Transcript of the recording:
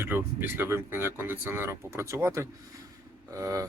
Після вимкнення кондиціонера попрацювати.